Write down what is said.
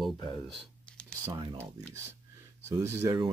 Lopez to sign all these. So this is everyone.